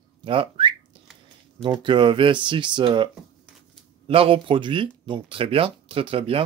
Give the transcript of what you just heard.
Là. Donc VSX l'a reproduit, donc très bien, très très bien.